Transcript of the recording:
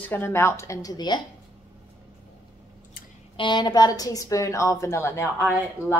Just going to melt into there. And about a teaspoon of vanilla. Now I love